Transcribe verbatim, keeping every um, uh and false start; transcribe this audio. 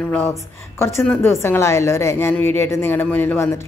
Vlogs. കുറച്ച് ദിവസങ്ങളായല്ലോ അല്ലേ ഞാൻ വീഡിയോ ആയിട്ട് നിങ്ങളുടെ മുന്നിൽ വന്നിട്ട്.